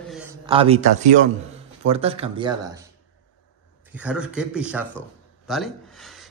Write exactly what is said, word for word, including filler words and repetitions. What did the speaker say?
Habitación, puertas cambiadas. Fijaros qué pisazo, ¿vale?